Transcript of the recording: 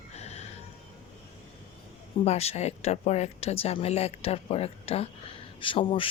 বাসায় একটার পর একটা ঝামেলা, একটার পর একটা সমস্যা।